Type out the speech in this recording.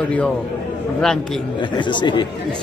Ranking. Sí.